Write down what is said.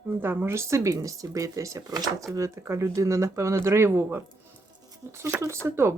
Ну, да, може, стабільності боїтеся просто. Це ви така людина, напевно, драйвова. Ну, тут все добре.